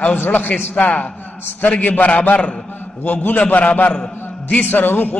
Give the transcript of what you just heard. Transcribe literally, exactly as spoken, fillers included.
او زړه ښایسته، سترګې برابر، غوږونه برابر، دې سره روح.